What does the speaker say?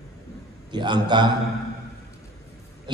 Di angka.